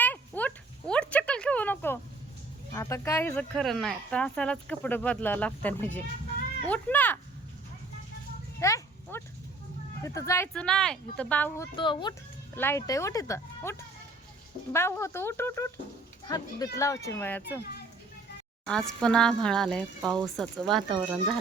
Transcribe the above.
उठ उठ, चक्कल खेळू नको. आता काय हिचं खरं नाही, तासालाच कपडे बदलावं लागतात हिजे. उठ ना, ए उठ, इथं जायचं नाही, इथं बाव होतो. उठ, लाईट आहे, उठ इथं, उठ, बाव होतो, उठ उठ उठ. हात बीत लावचे वयाचं. आज पण आभाळ आलंय, पावसाचं वातावरण झालं.